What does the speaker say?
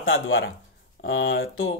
દ્વારા. તો.